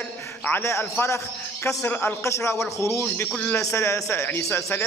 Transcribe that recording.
على الفرخ كسر القشرة والخروج بكل يعني سلاسة.